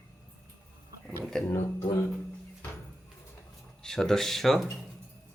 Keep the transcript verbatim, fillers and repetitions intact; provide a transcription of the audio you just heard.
আমাদের নতুন সদস্য।